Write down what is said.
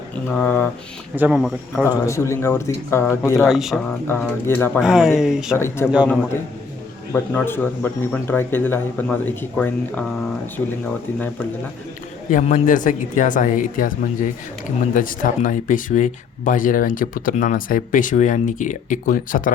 जा मम्माकडे हळूच. शिवलिंगावरती गेला पाण्यामध्ये तर इच्छा पूर्ण होते, but not sure. But मी पण ट्राय केलेला आहे, पण माझा एकही कॉईन शिवलिंगावरती नाही पडलेला. या मंदिराचा एक इतिहास आहे. इतिहास म्हणजे की मंदिराची स्थापना ही पेशवे बाजीराव यांचे पुत्र नानासाहेब पेशवे यांनी की 17.